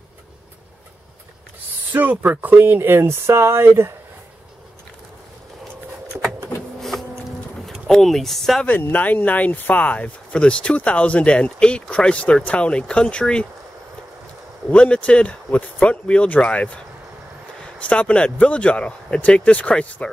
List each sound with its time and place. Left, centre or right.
1.9 s speech: right
6.8 s a sound: centre
8.6 s speech: left
14.7 s speech: centre